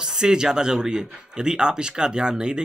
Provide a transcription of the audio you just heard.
सबसे ज़्यादा जरूरी है। यदि आप इसका ध्यान नहीं देंगे।